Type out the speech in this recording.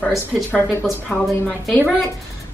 First Pitch Perfect was probably my favorite.